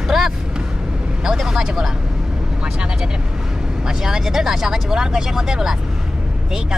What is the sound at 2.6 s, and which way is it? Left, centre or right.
Speech, centre.